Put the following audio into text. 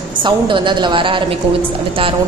Sound வந்து அதில் வர ஆரம்பிக்கும் with our own.